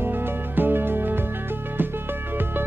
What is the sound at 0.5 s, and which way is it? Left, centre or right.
Music, right.